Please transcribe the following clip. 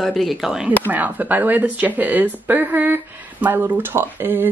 I better get going. Here's my outfit, by the way. This jacket is Boohoo. My little top is